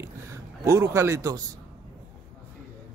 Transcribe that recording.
Puro jalitos.